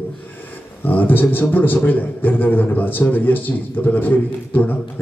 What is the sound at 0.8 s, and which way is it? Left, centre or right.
A man's voice, left.